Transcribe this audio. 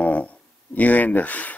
遊園です。